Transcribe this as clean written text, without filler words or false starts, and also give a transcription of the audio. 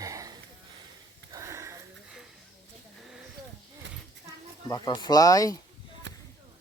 Butterfly.